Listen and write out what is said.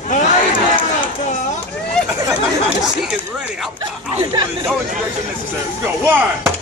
She is ready. No introduction necessary. Let's go. One.